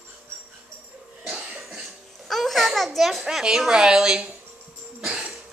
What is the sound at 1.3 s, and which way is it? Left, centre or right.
Cough, right.